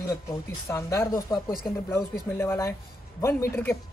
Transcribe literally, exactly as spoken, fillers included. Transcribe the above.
बहुत ही शानदार दोस्तों आपको इसके अंदर ब्लाउज पीस मिलने वाला है। वन मीटर के।